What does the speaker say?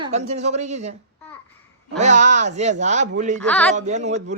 કંચની છોકરી કી છે? હવે આ છે, જા ભૂલી ગયો છો, બેન હોય તો ભૂલી.